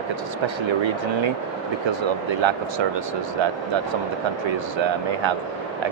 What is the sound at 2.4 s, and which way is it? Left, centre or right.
Speech, right.